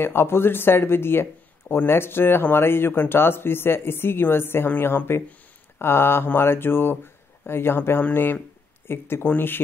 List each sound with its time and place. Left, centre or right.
0.0 s speech: left